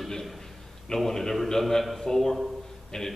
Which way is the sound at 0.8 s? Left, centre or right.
Centre.